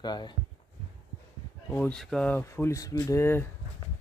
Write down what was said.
का है। तो इसका फुल स्पीड है।